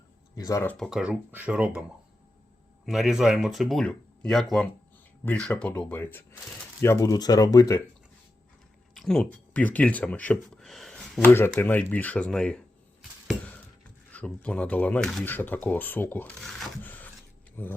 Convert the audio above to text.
І зараз покажу, що робимо. Нарізаємо цибулю, як вам більше подобається. Я буду це робити, ну, півкільцями, щоб вижати найбільше з неї. Щоб вона дала найбільше такого соку.